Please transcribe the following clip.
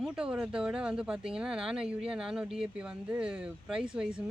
மூட்டை உரத்தை விட வந்து பார்த்திங்கன்னா நானோ யூரியா, நானோ டிஏபி வந்து ப்ரைஸ் வைஸுமே.